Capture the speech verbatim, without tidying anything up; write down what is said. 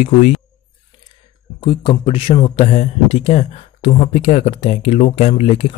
कोई कोई कंपटीशन होता है, ठीक है, तो वहाँ पे क्या करते हैं कि लोग कैमरे लेके।